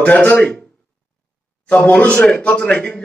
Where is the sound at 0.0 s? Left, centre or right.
Centre.